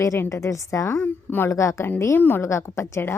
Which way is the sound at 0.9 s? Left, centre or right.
Left.